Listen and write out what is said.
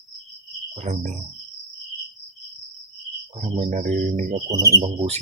Parang may naririnig ako ng ibang boses.